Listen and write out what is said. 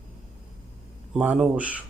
Manúic.